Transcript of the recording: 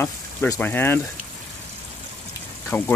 There's my hand. Going